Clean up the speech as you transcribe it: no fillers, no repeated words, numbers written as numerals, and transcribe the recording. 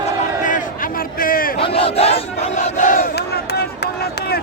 দেশ আমার দেশ, বাংলাদেশ, বাংলাদেশ, বাংলাদেশ, বাংলাদেশ।